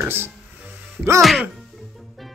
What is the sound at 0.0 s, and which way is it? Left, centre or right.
Music, right.